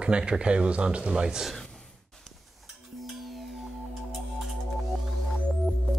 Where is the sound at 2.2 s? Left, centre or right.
Centre.